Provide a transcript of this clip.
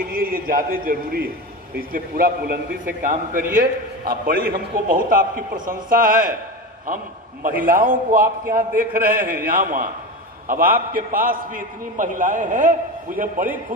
लिए ये ज़्यादा जरूरी है, इसलिए पूरा बुलंदी से काम करिए। आप बड़ी, हमको बहुत आपकी प्रशंसा है। हम महिलाओं को आपके यहाँ देख रहे हैं, यहाँ वहाँ, अब आपके पास भी इतनी महिलाएं हैं, मुझे बड़ी खुशी।